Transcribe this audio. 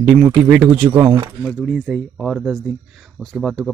Demotivate हो चुका हूँ। मजदूरी सही और 10 दिन, उसके बाद तो।